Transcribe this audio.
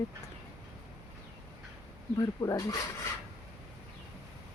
भरपूर आले.